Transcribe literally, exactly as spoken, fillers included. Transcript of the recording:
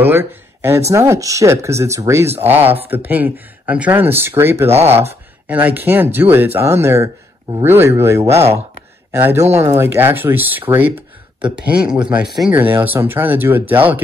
And it's not a chip because it's raised off the paint. I'm trying to scrape it off and I can't do it. It's on there really, really well. And I don't want to like actually scrape the paint with my fingernail, so I'm trying to do it delicate.